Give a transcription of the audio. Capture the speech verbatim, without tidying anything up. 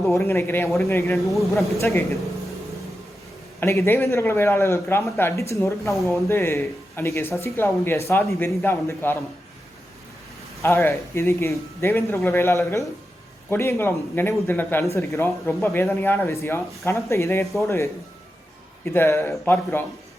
ஒருங்கிணைக்கிறேன் ஒருங்கிணைக்கிறேன் ஊர் பூரா பிச்சை கேட்குது. அன்றைக்கி தேவேந்திர குல வேளாளர்கள் கிராமத்தை அடித்து நொறுக்குனவங்க வந்து அன்றைக்கி சசிகலாவுடைய சாதி வெறி தான் வந்து காரணம். ஆக இன்னைக்கு தேவேந்திர குல வேளாளர்கள் கொடியங்குளம் நினைவு தினத்தை அனுசரிக்கிறோம். ரொம்ப வேதனையான விஷயம். கனத்த இதயத்தோடு இதை பார்க்கிறோம்.